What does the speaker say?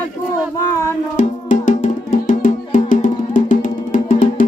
को बानो।